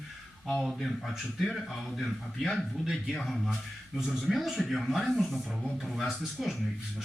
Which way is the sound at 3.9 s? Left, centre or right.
Centre.